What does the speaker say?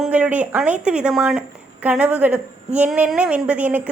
உங்களுடைய அனைத்து விதமான கனவுகளும் என்னென்னவென்பது எனக்கு.